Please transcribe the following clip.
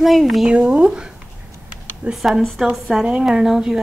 My view. The sun's still setting. I don't know if you